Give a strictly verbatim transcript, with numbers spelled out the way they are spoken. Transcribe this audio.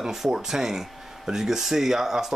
fourteen. But as you can see, I, I started.